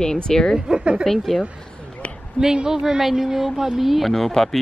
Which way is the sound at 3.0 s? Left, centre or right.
Centre.